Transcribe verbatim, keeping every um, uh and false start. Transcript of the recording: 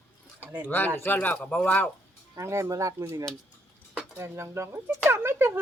เล่น ว่านี่ส่วนเว้ากับบ่เว้า นั่งเล่นมาลาดมือหนึ่งนั่นเล่นลองลองจะจับไม่แต่